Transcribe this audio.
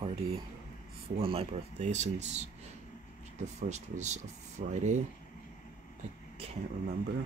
Party for my birthday, since the first was a Friday. I can't remember.